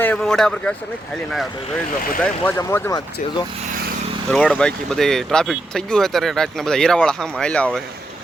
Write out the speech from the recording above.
મોઢા પર કે અસર નહીં, હાલીને આવ્યો તો જોઈ લો, બધા મોજા મોજમાં જ છે. જો રોડ બાકી બધે ટ્રાફિક થઈ ગયું છે અત્યારે રાતના, બધા હીરાવાળા સામે હાલ્યા આવે.